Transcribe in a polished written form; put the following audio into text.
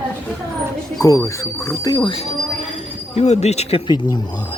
Колесо крутилось, і водичка піднімалась.